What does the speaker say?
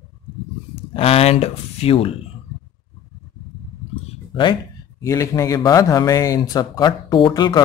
and fuel, right. ये लिखने के बाद हमें इन सब का टोटल।